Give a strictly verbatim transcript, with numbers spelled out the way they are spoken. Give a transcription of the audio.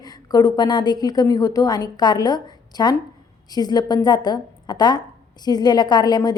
कडूपणा देखील कमी होतो आणि कारलं छान शिजलं पण जातं. आता शिजलेल्या कारल्यामध्ये.